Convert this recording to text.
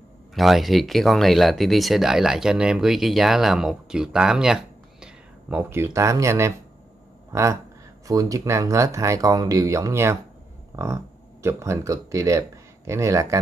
Rồi thì cái con này là TT sẽ để lại cho anh em với cái giá là 1,8 triệu nha, 1,8 triệu nha anh em ha. Full chức năng hết, hai con đều giống nhau. Đó, chụp hình cực kỳ đẹp. Cái này là.